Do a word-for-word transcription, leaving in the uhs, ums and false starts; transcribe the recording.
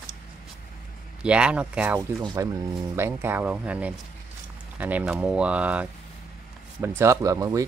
Giá nó cao chứ không phải mình bán cao đâu ha anh em. Anh em nào mua bên shop rồi mới biết.